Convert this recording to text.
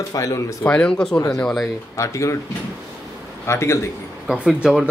फाइलोन में सोल। फाइलोन का सोल रहने वाला है ये। आर्टिकल देखिए, काफ़ी ज़बरदस्त।